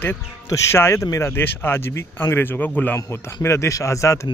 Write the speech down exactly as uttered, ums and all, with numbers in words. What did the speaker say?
तो शायद मेरा देश आज भी अंग्रेज़ों का गुलाम होता, मेरा देश आज़ाद।